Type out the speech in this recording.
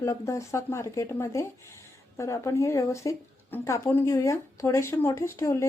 उपलब्ध असतात मार्केटमध्ये. तर आपण हे व्यवस्थित कापून घेऊया. थोडेसे मोठेच ठेवले.